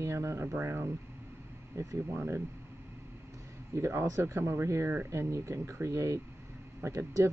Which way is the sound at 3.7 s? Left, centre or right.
Right.